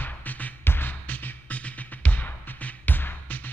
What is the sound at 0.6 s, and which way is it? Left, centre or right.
Music, left.